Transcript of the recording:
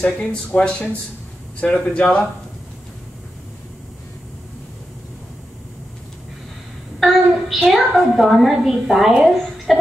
Seconds, questions? Senator Pinjala? Can't Obama be biased?